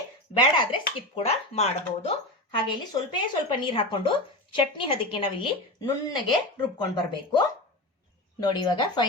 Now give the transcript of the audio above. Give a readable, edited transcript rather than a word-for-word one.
ಬೇಡ ಆದ್ರೆ ಸ್ಕಿಪ್ ಕೂಡ ಮಾಡಬಹುದು. ಹಾಗೆ ಇಲ್ಲಿ ಸ್ವಲ್ಪ ಸ್ವಲ್ಪ ನೀರು ಹಾಕೊಂಡು ಚಟ್ನಿ ಹದಕ್ಕೆ ನಾವಿಲ್ಲಿ ನುಣ್ಣಗೆ ರುಬ್ಕೊಂಡು ಬರಬೇಕು. ನೋಡಿ, ಇವಾಗ.